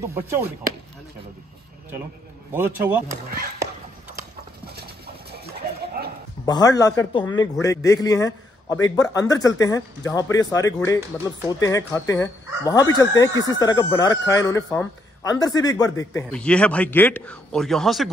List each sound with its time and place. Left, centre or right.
0.0 s speech: centre
2.5 s speech: centre
6.0 s a sound: right
6.4 s a man's voice: centre
13.3 s speech: centre
13.6 s speech: centre